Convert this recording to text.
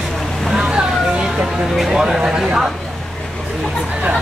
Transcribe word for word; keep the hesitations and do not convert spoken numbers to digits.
Ay,